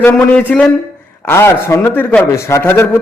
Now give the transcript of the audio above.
জন্ম নিয়েছিলেন, আর সন্নতির গর্ভে 60,000।